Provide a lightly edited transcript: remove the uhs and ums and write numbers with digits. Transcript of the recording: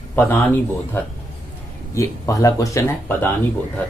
पदानि बोधत, ये पहला क्वेश्चन है, पदानि बोधत।